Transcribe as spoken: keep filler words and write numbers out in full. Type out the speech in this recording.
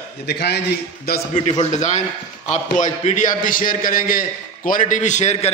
ये दिखाएं जी दस ब्यूटीफुल डिज़ाइन। आपको आज P D F भी शेयर करेंगे, क्वालिटी भी शेयर करेंगे।